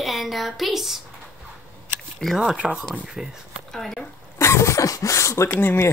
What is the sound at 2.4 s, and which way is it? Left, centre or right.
Speech, centre.